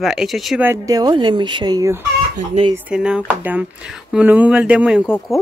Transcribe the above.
Ekyo kibaddewo. Let me show you. Noise tenakuddamu. Muno mubaddemu enkoko.